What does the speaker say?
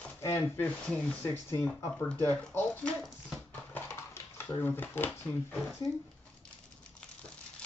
And 15-16 Upper Deck Ultimates. Starting with the 14-15.